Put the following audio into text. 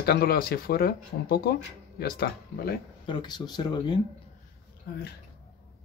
Sacándolo hacia afuera un poco, ya está, ¿vale? Espero que se observe bien. A ver.